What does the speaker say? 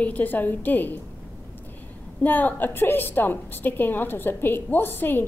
Metres OD. Now, a tree stump sticking out of the peat was seen.